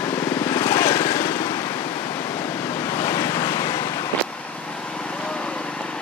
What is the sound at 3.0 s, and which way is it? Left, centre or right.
Vehicle, left.